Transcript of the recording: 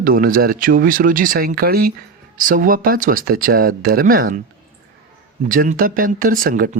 2024 रोजी सायंकाळी 5:15 वाजताच्या दरम्यान जनता पॅंथर संघटना.